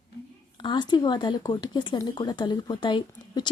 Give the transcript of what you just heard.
ఆస్తి వివాదాలు, కోర్టు కేసులన్నీ కూడా తొలగిపోతాయి.